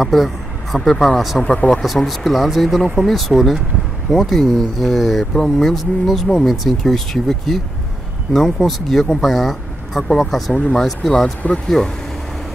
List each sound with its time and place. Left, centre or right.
0.0 s speech: centre
1.4 s speech: left
1.7 s speech: centre
11.4 s speech: left